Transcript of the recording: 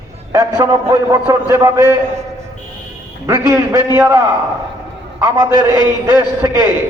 190 বছর যেভাবে ব্রিটিশ বেনিয়ারা আমাদের এই দেশ থেকে।